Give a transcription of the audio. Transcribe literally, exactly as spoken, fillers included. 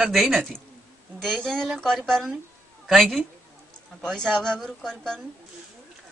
ଦେଇନାହାନ୍ତି? ଦେଇଛନ୍ତି, ହେଲେ କରିପାରୁନି। କାହିଁକି? ପଇସା ଅଭାବରୁ କରିପାରୁନି।